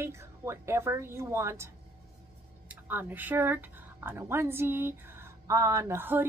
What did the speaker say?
Whatever you want on a shirt, on a onesie, on a hoodie.